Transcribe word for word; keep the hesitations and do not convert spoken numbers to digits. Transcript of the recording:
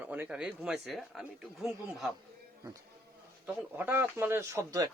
অনেক আগেই ঘুমাইছে, আমি একটু ঘুম ঘুম ভাব, তখন হঠাৎ মানে শব্দ।